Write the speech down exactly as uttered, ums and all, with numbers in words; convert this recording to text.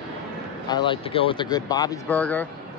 I like to go with a good Bobby's Burger.